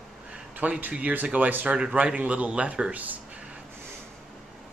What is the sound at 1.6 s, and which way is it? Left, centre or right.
Speech, right.